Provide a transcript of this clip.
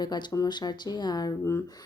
কাজকর্ম সারছি। আর।